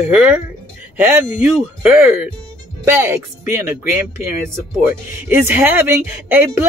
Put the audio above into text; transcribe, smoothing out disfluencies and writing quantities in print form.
Heard? Have you heard? Bags being a grandparent support is having a